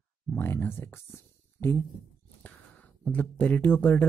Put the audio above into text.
minus x, ठीक है। मतलब पैरिटी ऑपरेटर।